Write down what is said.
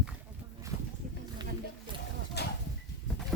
Makan dek-dek.